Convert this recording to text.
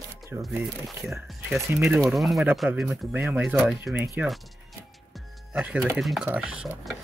Deixa eu ver aqui, ó. Acho que assim melhorou, não vai dar pra ver muito bem, mas ó, a gente vem aqui, ó. Acho que essa aqui é de encaixe só.